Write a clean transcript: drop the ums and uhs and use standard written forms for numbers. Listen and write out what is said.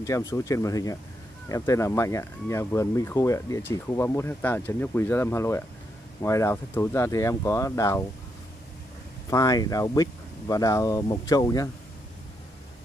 Cho em số trên màn hình ạ. Em tên là Mạnh ạ, nhà vườn Minh Khôi ạ, địa chỉ khu 31 ha, trấn Nhất Quỳ, Gia Lâm, Hà Nội ạ. Ngoài đào thất thốn ra thì em có đào phai, đào bích và đào Mộc Châu nhá.